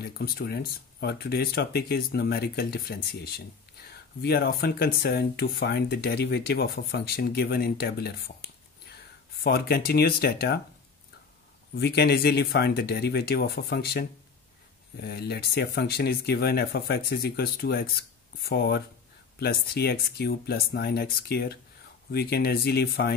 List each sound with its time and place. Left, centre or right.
0.0 s speech: left
9.4 s speech: left
11.7 s speech: left